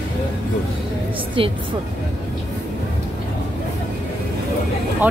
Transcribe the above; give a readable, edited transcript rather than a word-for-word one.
Street food.